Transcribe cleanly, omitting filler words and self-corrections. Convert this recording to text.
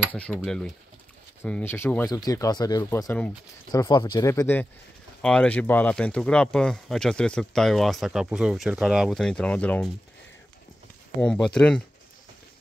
Nu sunt șurubele lui. Sunt niște șuruburi mai subțiri ca să le rupă, să-l foarfece repede. Are și bara pentru grapă. Aici trebuie să tai o asta, că a pus-o cel care a avut înainte la de la un om bătrân.